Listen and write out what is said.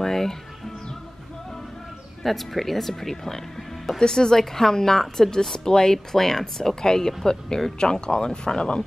That's pretty. That's a pretty plant. This is like how not to display plants, okay? You put your junk all in front of them.